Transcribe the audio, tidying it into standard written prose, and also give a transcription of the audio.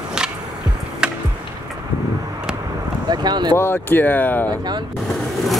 That counted. Fuck yeah. That counted.